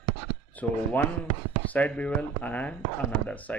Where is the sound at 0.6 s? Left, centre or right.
Left.